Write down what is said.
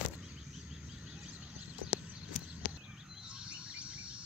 (no speech)